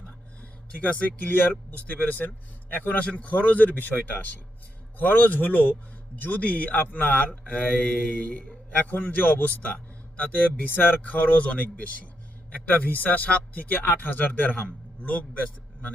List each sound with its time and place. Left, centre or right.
0.8 s speech: left
3.0 s speech: left